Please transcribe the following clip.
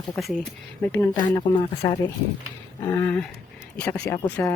Ako kasi may pinuntahan ako, mga kasari. Isa kasi ako sa